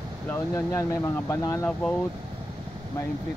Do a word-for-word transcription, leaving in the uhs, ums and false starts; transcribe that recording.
La Union yan, may mga banana boat, may.